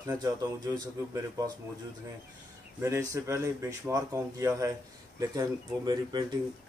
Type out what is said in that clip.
रखना चाहता हूँ जो इस वक्त मेरे पास मौजूद हैं। मैंने इससे पहले बेशुमार काम किया है, लेकिन वो मेरी पेंटिंग।